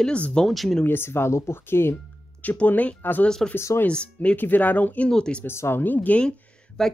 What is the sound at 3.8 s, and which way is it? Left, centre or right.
Speech, centre.